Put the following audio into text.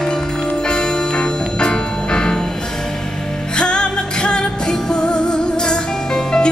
I'm the kind of people.